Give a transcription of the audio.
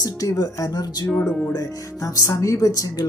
Positive എനർജിയോടുകൂടെ നാം സമീപിച്ചെങ്കിൽ.